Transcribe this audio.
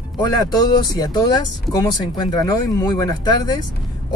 Hola a todos y a todas, ¿cómo se encuentran hoy? Muy buenas tardes.